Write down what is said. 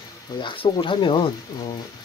약속을 하면.